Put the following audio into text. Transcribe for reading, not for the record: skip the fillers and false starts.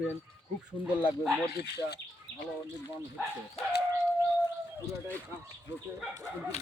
খুব সুন্দর লাগবে। মসজিদটা ভালো নির্মাণ হচ্ছে, পুরোটাই কাজ হচ্ছে।